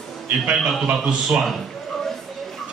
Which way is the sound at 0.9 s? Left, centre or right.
Right.